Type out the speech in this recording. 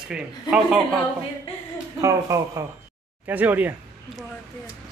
Ice cream खाओ खाओ खाओ खाओ खाओ खाओ। कैसी हो रही है? बहुत ही।